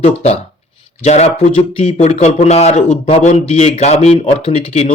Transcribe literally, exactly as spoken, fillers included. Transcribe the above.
উদ্যোক্তা, যারা প্রযুক্তি, পরিকল্পনা আর উদ্ভাবন দিয়ে গ্রামীণ অর্থনীতিকে।